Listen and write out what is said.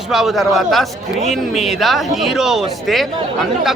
బాబు తర్వాత స్క్రీన్ మీద హీరో వస్తే అంత.